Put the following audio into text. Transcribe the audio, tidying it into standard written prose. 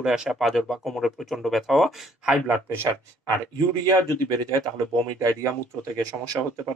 আসা, পাঁজর বা কোমরে প্রচন্ড ব্যথা হওয়া, high blood pressure. আর ইউরিয়া যদি বেড়ে যায় তাহলে বমি, ডায়রিয়া, মূত্র থেকে সমস্যা হতে পারে।